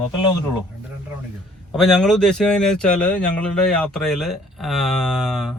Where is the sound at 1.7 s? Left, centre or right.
Centre.